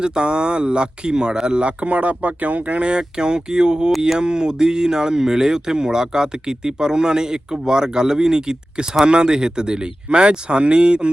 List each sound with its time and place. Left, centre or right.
0.0 s speech: right
2.8 s speech: right